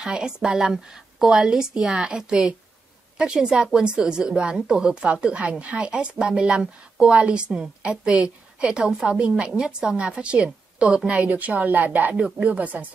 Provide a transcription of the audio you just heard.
2S35 Koalitsiya SV. Các chuyên gia quân sự dự đoán tổ hợp pháo tự hành 2S35 Coalition SV, hệ thống pháo binh mạnh nhất do Nga phát triển. Tổ hợp này được cho là đã được đưa vào sản xuất.